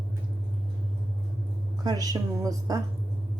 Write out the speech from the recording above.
Karışımımız da.